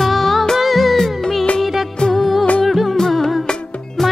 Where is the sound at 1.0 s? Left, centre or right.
Centre.